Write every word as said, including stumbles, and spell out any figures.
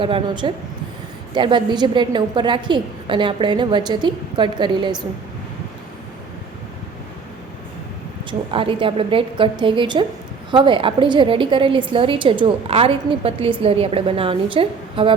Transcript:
કરવાનો છે. ત્યારબાદ બીજી બ્રેડને ઉપર રાખી અને આપણે એને વચ્ચેથી કટ કરી લઈશું. જો, આ રીતે આપણે બ્રેડ કટ થઈ ગઈ છે. હવે આપણી જે રેડી કરેલી સ્લરી છે, જો આ રીતની પતલી સ્લરી આપણે બનાવવાની છે. હવે.